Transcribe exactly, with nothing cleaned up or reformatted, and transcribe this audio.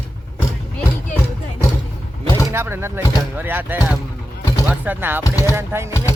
Maggi કે મેગીને આપણે નથી લઈ જાવી. વળી આ દયા- વરસાદના આપણે હેરાન થાય ને.